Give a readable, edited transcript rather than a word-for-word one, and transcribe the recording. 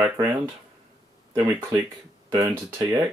Background. Then we click Burn to TX.